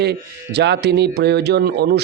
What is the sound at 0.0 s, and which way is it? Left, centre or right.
A man's voice, right.